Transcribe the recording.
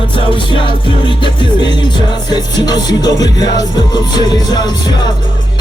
Cały świat, priorytety zmienił czas. Hejs przynosił dobry gras, dokąd przemierzam świat.